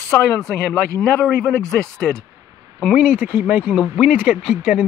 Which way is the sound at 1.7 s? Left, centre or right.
Centre.